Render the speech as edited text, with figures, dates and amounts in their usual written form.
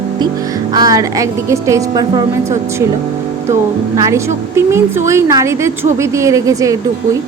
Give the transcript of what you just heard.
আর একদিকে stage performance হচ্ছিল। তো নারী শক্তি মিন্স ওই নারীদের ছবি দিয়ে রেখেছে এটুকুই।